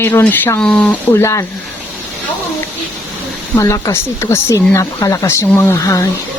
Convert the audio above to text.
Mayroon siyang ulan. Malakas ito kasi napakalakas yung mga hangin.